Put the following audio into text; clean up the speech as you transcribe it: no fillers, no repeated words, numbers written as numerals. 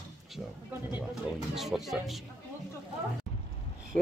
So, following in his footsteps.